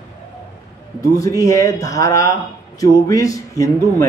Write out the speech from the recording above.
दूसरी है धारा 24 हिंदू।